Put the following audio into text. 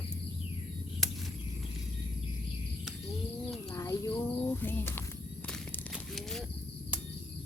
โอ้หลายอยู่นี่ เยอะ